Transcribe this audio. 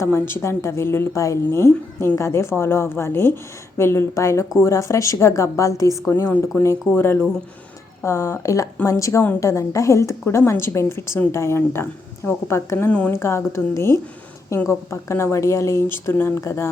మంచిదంట వెల్లుల్లిపాయలని. ఇంకా అదే ఫాలో అవ్వాలి. వెల్లుల్లిపాయల కూర ఫ్రెష్గా గబ్బాలు తీసుకొని వండుకునే కూరలు ఇలా మంచిగా ఉంటుందంట. హెల్త్కి కూడా మంచి బెనిఫిట్స్ ఉంటాయంట. ఒక పక్కన నూనె కాగుతుంది, ఇంకొక పక్కన వడియాలు వేయించుతున్నాను కదా.